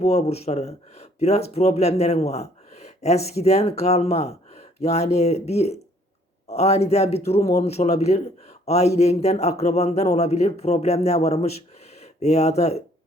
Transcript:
Boğa burçları. Biraz problemlerin var. Eskiden kalma. Yani bir aniden bir durum olmuş olabilir. Ailenden, akrabandan olabilir. Problemler varmış. Veya da.